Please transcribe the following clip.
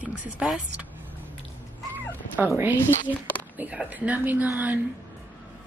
Thinks is best. Alrighty, we got the numbing on.